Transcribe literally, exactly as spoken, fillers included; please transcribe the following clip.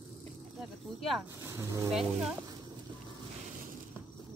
Đây cái túi kia. Bé nữa.